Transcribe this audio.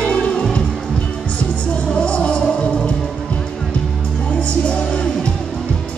Srca bol, daje cijeli.